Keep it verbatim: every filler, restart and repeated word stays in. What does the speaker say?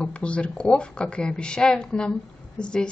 Пузырьков, как и обещают нам здесь.